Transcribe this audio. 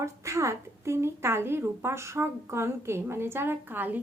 অর্থাৎ তিনি কালীর উপাসকগণকে, মানে যারা কালী